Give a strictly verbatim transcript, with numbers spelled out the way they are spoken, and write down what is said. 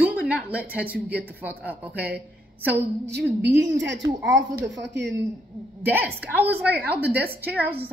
Doom would not let Tattoo get the fuck up, okay? So she was beating Tattoo off of the fucking desk. I was like, out the desk chair. I was just